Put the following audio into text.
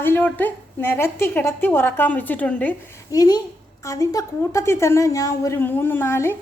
അതിലോട്ട് നിരത്തി കിടത്തി ഉറക്കാൻ വെച്ചിട്ടുണ്ട്. ഇനി അതിന്റെ കൂട്ടത്തിൽ തന്നെ ഞാൻ ഒരു 3-4